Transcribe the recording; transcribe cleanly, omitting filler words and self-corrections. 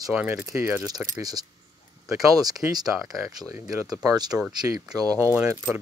So I made a key. I just took a piece of, they call this keystock actually. Get it at the parts store cheap, drill a hole in it, put a